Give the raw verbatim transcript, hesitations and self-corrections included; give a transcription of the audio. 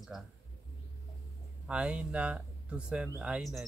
Haina, tuseme haina.